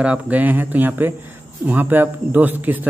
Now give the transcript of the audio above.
आप गए हैं तो यहाँ पे वहाँ पे आप दोस्त किस तरह।